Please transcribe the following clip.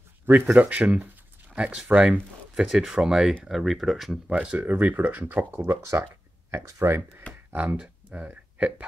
Reproduction X-frame fitted from a reproduction, well, it's a reproduction tropical rucksack X-frame, and hip.